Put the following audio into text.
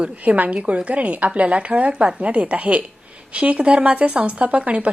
हेमांगी कुलकर्णी आपल्याला ठळक बातम्या देत आहे. शीख धर्माचे संस्थापक आणि